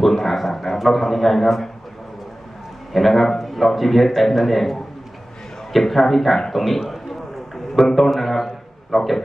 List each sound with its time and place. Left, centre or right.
0.0 s speech: centre
2.9 s a man's voice: centre
6.8 s a sound: centre
7.7 s speech: centre